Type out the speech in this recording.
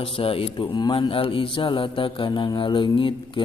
Itu man al izalata kana ngaleungitkeun.